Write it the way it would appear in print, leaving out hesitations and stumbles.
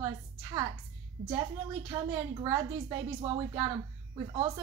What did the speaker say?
Plus tax. Definitely come in, grab these babies while we've got them. We've also